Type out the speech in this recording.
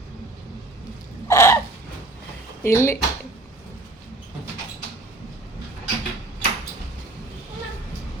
ಇಲ್ಲಿ.